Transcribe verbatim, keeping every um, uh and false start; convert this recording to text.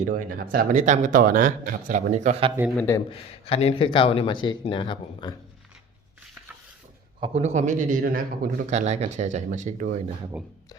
ด้วยนะครับสำหรับวันนี้ตามกันต่อนะนะครับสำหรับวันนี้ก็คัดเน้นเหมือนเดิม คัดเน้นคือเก่าเนี่ยมาเช็คนะครับผมอ่ะ ขอบคุณทุกคนไม่ดีๆด้วยนะ ขอบคุณทุกๆการไลค์การแชร์จากมาเช็คด้วยนะครับผม